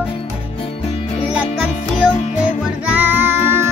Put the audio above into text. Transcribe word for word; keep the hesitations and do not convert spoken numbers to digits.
La canción que guardaba.